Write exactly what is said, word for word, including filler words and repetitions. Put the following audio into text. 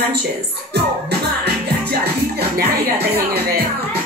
Punches. Now you got the hang of it.